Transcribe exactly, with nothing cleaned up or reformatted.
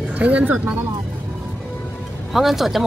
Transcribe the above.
ใช้เงินสดมาตลอด เพราะเงินสดจะหมด